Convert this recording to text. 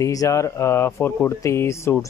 These are for kurtis, suits.